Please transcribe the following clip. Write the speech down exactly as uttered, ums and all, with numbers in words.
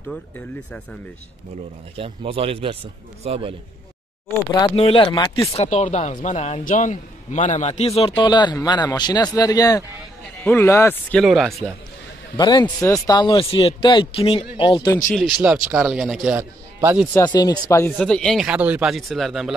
To'rt ellik sakson besh. Bo'laveradi akam. Bozoringiz bersin. Sog' bo'ling. Xo'p, родной lar, Matiz qatoridamiz. Mana Andijon, mana Matiz o'rtoqlar, mana mashina sizlarga. Xullas, kelaverasizlar. Birinchisi стальной цвет da ikki ming oltinchi yil ishlab chiqarilgan ekan. Pozitsiyasi M X pozitsiyada eng ходовой pozitsiyalardan.